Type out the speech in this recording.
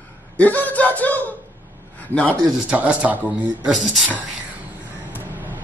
Is that a tattoo? No, I think it's just that's taco meat. That's just.